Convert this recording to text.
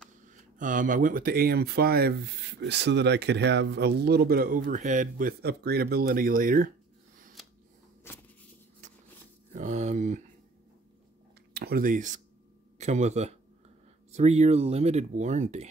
I went with the AM5 so that I could have a little bit of overhead with upgradability later. What are these? Come with a 3-year limited warranty.